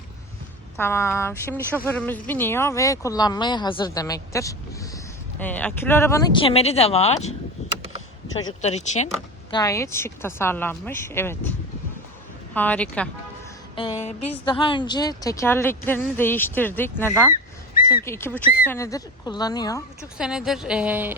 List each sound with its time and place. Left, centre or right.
0.8 s speech: centre
8.4 s speech: left
9.5 s speech: centre
12.5 s speech: centre
13.7 s speech: centre
20.1 s speech: centre